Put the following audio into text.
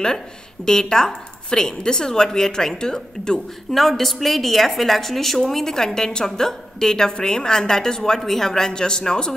Data frame. This is what we are trying to do. Now displayDF will actually show me the contents of the data frame, and that is what we have run just now. So